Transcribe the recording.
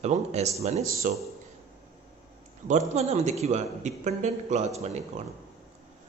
ଏବଂ ଏସ୍ ମାନେ ସୋ। ବର୍ତ୍ତମାନ ଆମେ ଦେଖିବା ଡିପେଣ୍ଡେଣ୍ଟ କ୍ଲଜ୍ ମାନେ କ'ଣ।